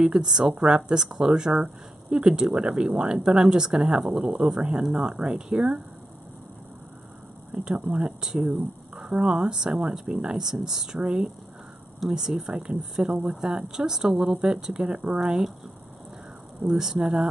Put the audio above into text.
You could silk wrap this closure. You could do whatever you wanted, but I'm just going to have a little overhand knot right here. I don't want it to cross. I want it to be nice and straight. Let me see if I can fiddle with that just a little bit to get it right. Loosen it up.